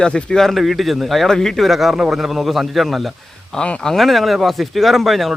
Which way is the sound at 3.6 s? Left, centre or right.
Centre.